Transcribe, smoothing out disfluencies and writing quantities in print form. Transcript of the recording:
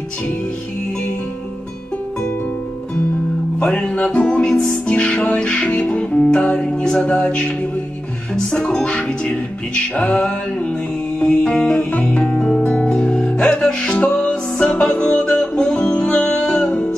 Тихий, вольнодумец тишайший, бунтарь незадачливый, сокрушитель печальный. Это что за погода у нас?